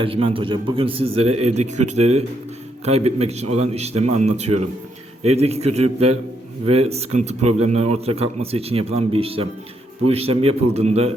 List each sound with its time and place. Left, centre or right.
0.0 s speech: right